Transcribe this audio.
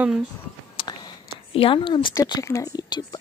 Y'all know I'm still checking out YouTube.